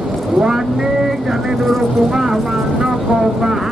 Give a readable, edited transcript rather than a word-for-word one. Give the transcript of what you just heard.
Waning jani durung munggah mangda konggahang.